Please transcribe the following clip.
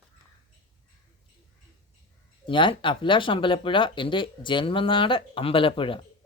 ഞാൻ അഭിലാഷ് അമ്പലപ്പുഴ. എന്റെ ജന്മനാട് അമ്പലപ്പുഴ.